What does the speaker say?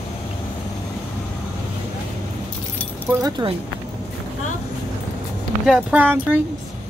What a drink? Huh? You got Prime drinks?